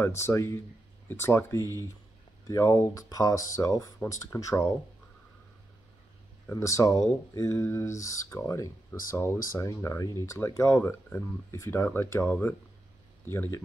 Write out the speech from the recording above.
So it's like the old past self wants to control, and the soul is guiding. The soul is saying, no, you need to let go of it. And if you don't let go of it, you're going to get